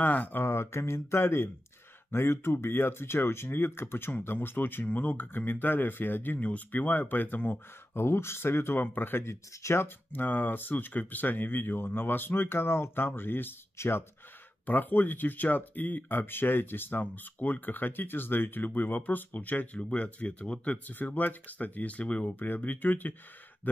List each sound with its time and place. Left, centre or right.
0.0 s speech: left
0.4 s speech: left
7.9 s speech: left
9.3 s speech: left
10.1 s speech: left
14.7 s speech: left
23.6 s a sound: left